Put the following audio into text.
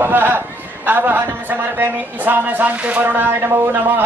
आवाहनं समर्पयामि। ईशान शान्ति वरुणाय नमो नमः।